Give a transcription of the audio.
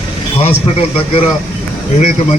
Hospital దగ్గర ఏదైతే మంచి.